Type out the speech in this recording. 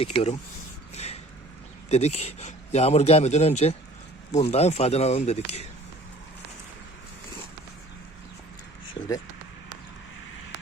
Çekiyorum. Dedik yağmur gelmeden önce bundan faydalanalım dedik. Şöyle.